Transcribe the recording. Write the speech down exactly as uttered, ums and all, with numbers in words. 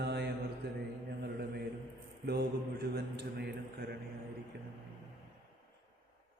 അമർത്യനേ, ഞങ്ങളുടെ മേലും ലോകം മുഴുവന്റെ മേലും കരുണയായിരിക്കണമേ.